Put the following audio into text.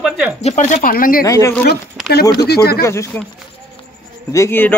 ये पर्चा फाड़ लेंगे। नहीं, रुक, पहले फोटो खींच। फोटो क्या इसको? देखिए।